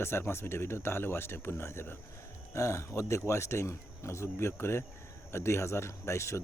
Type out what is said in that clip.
4-5 মিনিটের ভিডিও, তাহলে watch time পূর্ণ হয়ে যাবে। হ্যাঁ, অর্ধেক ওয়াচ টাইম যোগ বিয়োগ করে 2000, 2200।